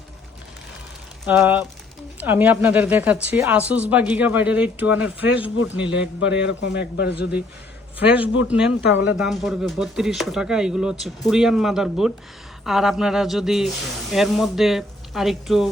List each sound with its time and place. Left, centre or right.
1.2 s a woman's voice: centre
6.1 s a man's voice: left
7.9 s a woman's voice: centre